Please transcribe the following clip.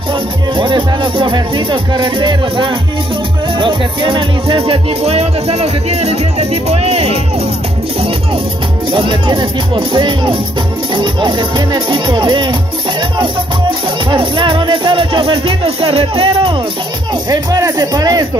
¿Dónde están los chofercitos carreteros, ah? Los que tienen licencia tipo E, ¿dónde están los que tienen licencia tipo E? Los que tienen tipo C, los que tienen tipo D. Más claro, ¿dónde están los chofercitos carreteros? Párate para esto.